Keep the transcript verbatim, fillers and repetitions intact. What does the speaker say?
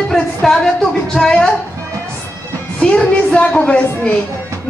Представят обичая сирни заговезни.